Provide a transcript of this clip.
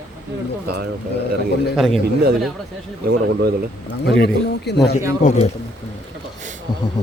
താഴോട്ട് ഇറങ്ങി. ഇറങ്ങി. പിന്നെ അതിന് എങ്ങോട്ടാ കൊണ്ടുപോയതുള്ളത്? ഒരു നോക്കി നോക്കി.